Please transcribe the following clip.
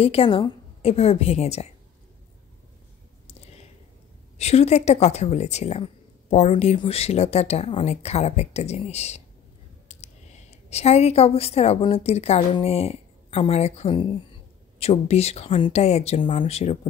কেন এভাবে ভেঙে যায়। শুরুতে একটা কথা বলেছিলাম, পরনির্ভরশীলতাটা অনেক খারাপ একটা জিনিস। শারীরিক অবস্থার অবনতির কারণে আমার এখন 24 ঘন্টায় একজন মানুষের উপর।